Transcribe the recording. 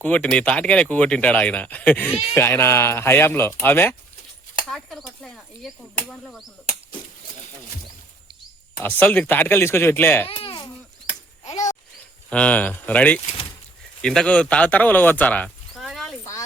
ఎక్కువ కొట్టింది తాటికాయలు ఎక్కువ కొట్టింటాడు ఆయన, ఆయన హయాంలో. ఆమె తాటికలు కొట్టలేనా, ఇయ్యే కొబ్బరి బండ్లో కొట్టిండు. అస్సలు నీకు తాటికాయలు తీసుకొచ్చి పెట్టలే. రెడీ. ఇంతకు తాగుతారా ఉలవచ్చారా? తాగాలి.